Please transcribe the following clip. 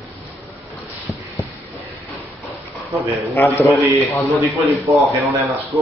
Va bene, uno di quelli un po' che non è nascosto.